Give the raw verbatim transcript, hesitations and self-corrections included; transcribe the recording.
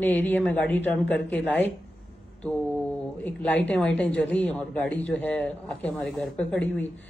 Area में गाड़ी turn करके लाए तो एक लाइटें वाइटें जली और गाड़ी जो है आके हमारे घर पे खड़ी हुई।